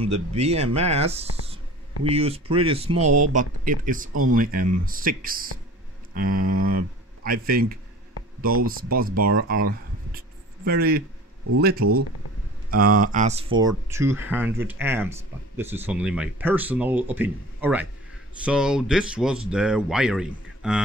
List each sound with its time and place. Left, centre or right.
0.0 s speech: centre
8.9 s speech: right
9.5 s a sound: right
11.8 s speech: right
13.6 s speech: centre